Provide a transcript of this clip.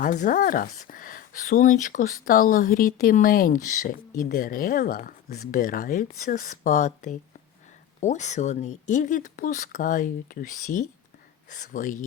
А зараз сонечко стало гріти менше, і дерева збираються спати. Ось вони і відпускають усі свої.